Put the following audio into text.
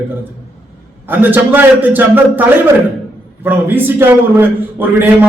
இருக்கிறது. அந்த சமுதாயத்தை சார்ந்த தலைவர்கள், இப்ப நம்ம விசிகாவை ஒரு விடயமா.